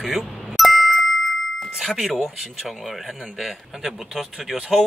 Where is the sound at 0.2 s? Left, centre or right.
Centre.